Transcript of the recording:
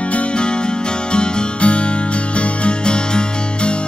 (no speech)